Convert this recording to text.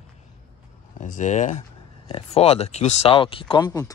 Mas é foda que o sal aqui come com tudo.